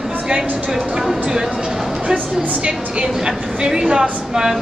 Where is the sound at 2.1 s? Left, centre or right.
Right.